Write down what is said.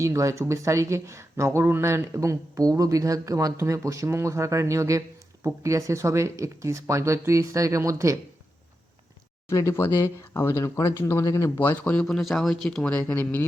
3/2024 তারিখে নগর উন্নয়ন এবং পৌর বিভাগের মাধ্যমে পশ্চিমবঙ্গ সরকারের নিয়োগে প্রক্রিয়া শেষ হবে 31/5/2030 তারিখের মধ্যে। মিউনিসিপ্যালিটি পদে আবেদন করার জন্য তোমাদের এখানে বয়স কত পর্যন্ত চাওয়া হয়েছে? তোমাদের এখানে মিনিমাম।